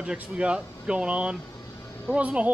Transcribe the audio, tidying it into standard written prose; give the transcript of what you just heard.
Projects we got going on. There wasn't a whole